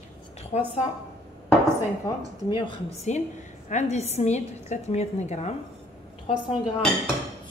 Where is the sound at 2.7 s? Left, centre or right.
Left.